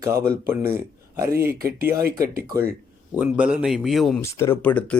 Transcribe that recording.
காவல் பண்ணு, அரையை கெட்டியாய் கட்டிக்கொள், உன் பலனை மிகவும் ஸ்திரப்படுத்து.